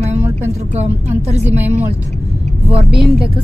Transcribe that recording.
Mai mult pentru că întârzi mai mult vorbim decât.